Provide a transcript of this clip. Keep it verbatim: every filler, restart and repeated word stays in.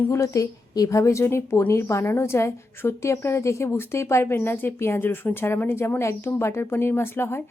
গুলোতে এভাবে যদি পনির বানানো যায়, সত্যি আপনারা দেখে বুঝতেই পারবেন না যে পেঁয়াজ রসুন ছাড়া, মানে যেমন একদম বাটার পনির মশলা হয়।